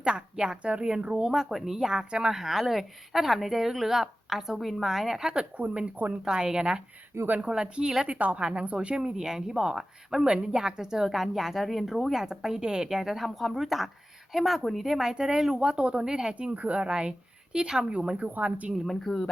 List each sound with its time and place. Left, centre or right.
0.0 s a woman's voice: right
1.2 s a woman's voice: centre
2.3 s a woman's voice: centre
5.5 s speech: right
6.2 s a woman's voice: centre
7.3 s speech: right
7.5 s a woman's voice: centre
12.1 s a woman's voice: centre
15.1 s speech: centre
16.4 s speech: right
18.2 s speech: right
18.9 s speech: centre